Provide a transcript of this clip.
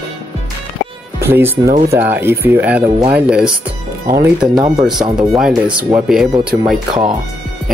Please note that if you add a whitelist, only the numbers on the whitelist will be able to make call.